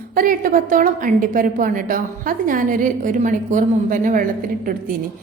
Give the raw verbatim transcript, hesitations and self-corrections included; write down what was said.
ഒരു എട്ട് പത്തോളം അണ്ടിപ്പരിപ്പാണ് കേട്ടോ. അത് ഞാനൊരു ഒരു മണിക്കൂർ മുമ്പ് തന്നെ വെള്ളത്തിലിട്ടെടുത്തിന്.